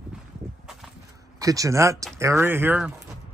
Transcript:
Kitchenette area here.